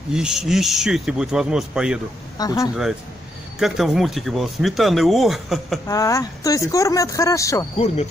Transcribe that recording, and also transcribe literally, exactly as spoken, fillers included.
Еще, еще, если будет возможность, поеду. Ага. Очень нравится. Как там в мультике было? Сметаны, о! А, то есть кормят хорошо? Кормят.